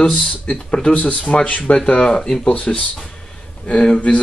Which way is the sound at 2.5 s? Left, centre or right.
Left.